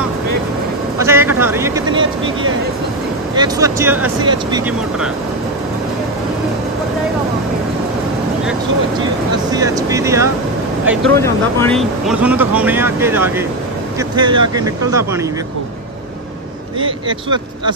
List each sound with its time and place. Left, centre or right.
0.9 s a sound: centre
3.3 s speech: centre
9.5 s speech: centre
11.1 s speech: centre
16.8 s speech: centre